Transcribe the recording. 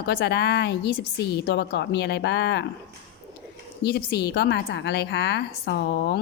ก็จะได้ 24 ตัวประกอบมีอะไรบ้าง 24 ก็มาจากอะไรคะ 2